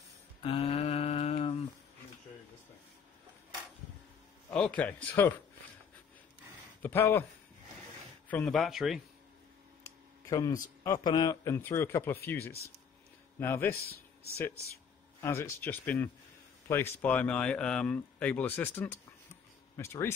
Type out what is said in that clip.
I'm going to show you this thing. Okay, so the power from the battery comes up and out and through a couple of fuses. Now this sits as it's just been placed by my able assistant, Mr. Reese.